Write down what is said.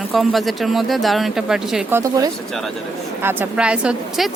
কম বাজেটের মধ্যে দারুণ একটা পার্টি শাড়ি। কত করে? 4100। আচ্ছা, প্রাইস হচ্ছে।